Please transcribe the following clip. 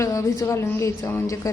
भिजू घालून घ्यायचं म्हणजे.